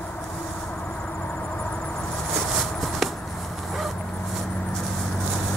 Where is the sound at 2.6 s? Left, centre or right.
Centre.